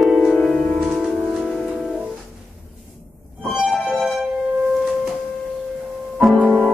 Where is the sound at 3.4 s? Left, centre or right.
Centre.